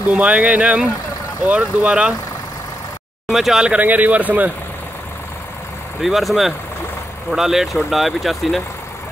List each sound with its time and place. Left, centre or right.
0.1 s speech: right
3.3 s speech: centre
3.6 s speech: right
5.9 s speech: centre